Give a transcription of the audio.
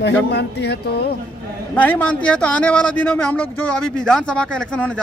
नहीं मानती है तो? नहीं मानती है तो आने वाला दिनों में हम लोग जो अभी विधानसभा का इलेक्शन होने जा